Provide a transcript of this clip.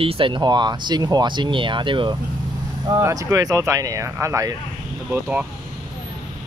善化、新化、新营对无？啊，这几个所在尔，啊来都无单。